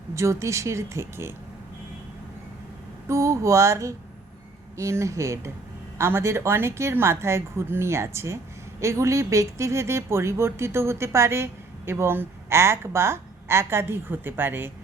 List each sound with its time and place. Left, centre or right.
0.1 s a woman's voice: right
3.1 s a woman's voice: right